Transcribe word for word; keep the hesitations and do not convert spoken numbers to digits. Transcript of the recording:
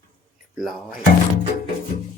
เรียบร้อย